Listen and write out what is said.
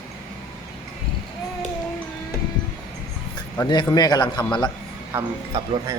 ตอนนี้คุณแม่กำลังทำมาละทำสับปะรดให้